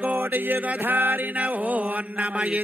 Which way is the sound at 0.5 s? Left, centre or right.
Right.